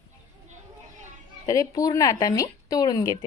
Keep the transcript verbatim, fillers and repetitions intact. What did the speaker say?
तर हे पूर्ण आता मी तोडून घेते.